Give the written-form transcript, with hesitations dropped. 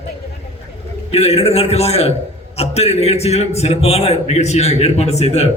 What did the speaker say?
இந்த 2 நாட்களாக அத்தனை நிகழ்ச்சிகளும் சிறப்பான நிகழ்ச்சியாக ஏற்பாடு செய்த.